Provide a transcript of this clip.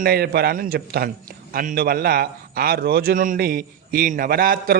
పురాణం చెప్తాను. అందువల్ల ఆ రోజు నుండి ఈ నవరాత్రులు.